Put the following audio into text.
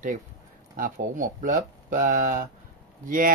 Thì phủ một lớp da.